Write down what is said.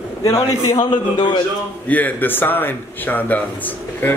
There are only 300 in the world. Yeah, the signed Chandons. Okay.